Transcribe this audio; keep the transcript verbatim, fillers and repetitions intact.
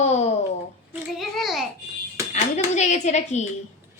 বুঝে গেছিলে? আমি তো বুঝে গেছি এটা কি।